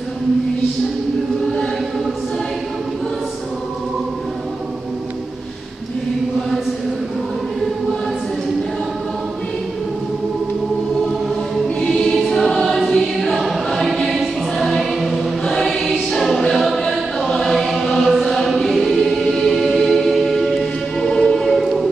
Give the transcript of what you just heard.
ทำให้ฉันรู้และเข้าใจคำว่าสองเรา ไม่ว่าจะร้อนหรือว่าจะหนาวก็ไม่กลัว มีเธอที่รักภายในจิตใจ ให้ฉันก้าวเดินต่อไปต่อจากนี้